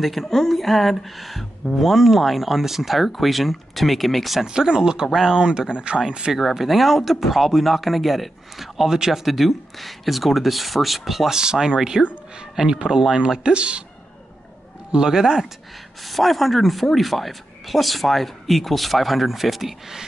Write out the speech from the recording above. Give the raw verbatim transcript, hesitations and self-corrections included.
They can only add one line on this entire equation to make it make sense. They're gonna look around, they're gonna try and figure everything out. They're probably not gonna get it. All that you have to do is go to this first plus sign right here, and you put a line like this. Look at that. five hundred forty-five plus five equals five hundred fifty.